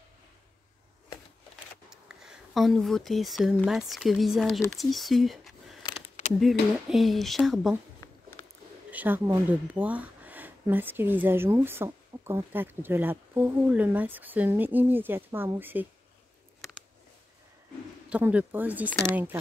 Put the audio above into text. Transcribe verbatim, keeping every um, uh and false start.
En nouveauté, ce masque visage tissu, bulle et charbon. Charbon de bois, masque visage moussant au contact de la peau, le masque se met immédiatement à mousser. Temps de pose dix à un.